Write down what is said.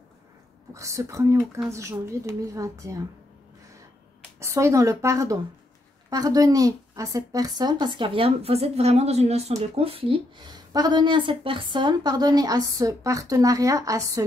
Pour ce 1er au 15 janvier 2021. Soyez dans le pardon. Pardonnez à cette personne parce que vous êtes vraiment dans une notion de conflit. Pardonnez à cette personne, pardonnez à ce partenariat, à ce